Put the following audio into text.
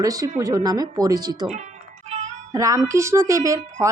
ষোড়শী পুজো নামে পরিচিত। রামকৃষ্ণদেবের ফল।